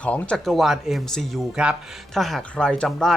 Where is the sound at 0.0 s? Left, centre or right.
Centre.